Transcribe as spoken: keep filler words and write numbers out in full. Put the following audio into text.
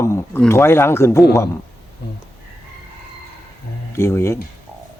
ถอยหลังขึ้นผู้ความ ตีเอาเอง.